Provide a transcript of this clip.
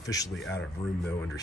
Officially out of room though under